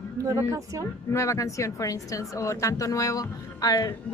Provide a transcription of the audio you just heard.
Nueva Canción? Nueva Canción, for instance, or Canto Nuevo are.